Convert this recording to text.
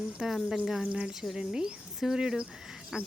ఎంత అందంగా ఉన్నాడు చూడండి. సూర్యుడు.